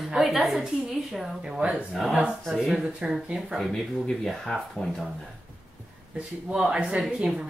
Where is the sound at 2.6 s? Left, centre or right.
Centre.